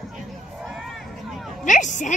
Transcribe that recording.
There's.